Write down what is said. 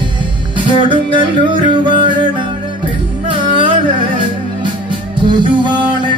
Kodungallur വാഴണ പെണ്ണാള് കൊടുവാള.